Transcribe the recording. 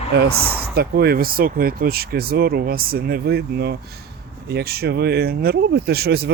З такої високої точки зору вас і не видно. Якщо ви не робите щось.